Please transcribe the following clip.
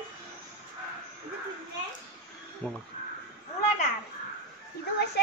ഇത് പിന്നെ മുളകാണ്. ഇത് പക്ഷേ.